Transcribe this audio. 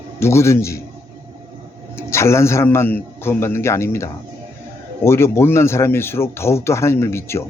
누구든지 잘난 사람만 구원받는 게 아닙니다. 오히려 못난 사람일수록 더욱더 하나님을 믿죠.